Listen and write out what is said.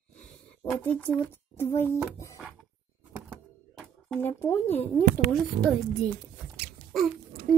Вот эти вот твои для пони, они тоже стоят денег.